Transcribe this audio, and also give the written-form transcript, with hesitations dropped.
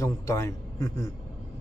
Long time.